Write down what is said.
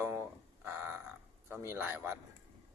ก็มีหลายวัด